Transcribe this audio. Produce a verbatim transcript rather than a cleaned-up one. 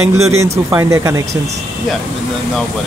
Mangaloreans who find their connections. Yeah, now.